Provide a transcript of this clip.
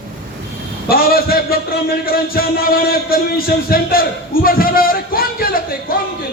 Babasaheb doctor आंबेडकरांच्या नावानं convention centre उभं झालं. अरे, कोण केलं ते? कोण केलं?